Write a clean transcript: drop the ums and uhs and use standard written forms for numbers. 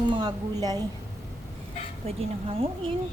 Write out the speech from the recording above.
Mga gulay. Pwede nang hanguin.